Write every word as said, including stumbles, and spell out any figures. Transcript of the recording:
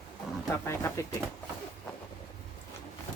ต่อไปครับเด็กๆ